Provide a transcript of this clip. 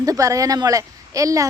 എന്ത് പറയാനാ മോളെ, എല്ലാ.